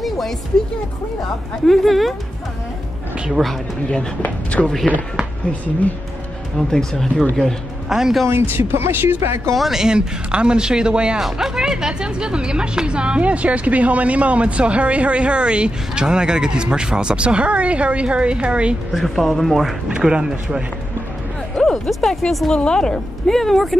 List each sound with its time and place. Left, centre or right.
1.7 s speech: centre
3.3 s speech: centre
4.5 s speech: left
6.7 s speech: centre
7.9 s speech: centre
8.3 s speech: right
9.6 s speech: centre
9.8 s a woman's voice: right
11.1 s a woman's voice: centre; by 18.8 s right
18.9 s speech: centre
20.0 s speech: centre
21.5 s speech: centre
22.5 s speech: left; by 23.8 s centre